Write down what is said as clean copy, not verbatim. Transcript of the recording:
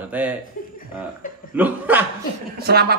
Maksudnya lho, selama.